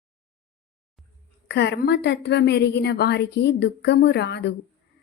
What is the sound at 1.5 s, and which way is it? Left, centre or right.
A woman's voice, left.